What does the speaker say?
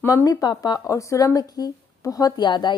Mummy papa और सुरम्य की बहुत याद आई।